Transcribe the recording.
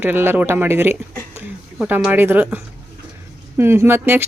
ಎಲ್ಲರೂ ಊಟ ಮಾಡಿದ್ರಿ, ಊಟ ಮಾಡಿದ್ರು. ಮತ್ತು ನೆಕ್ಸ್ಟ್.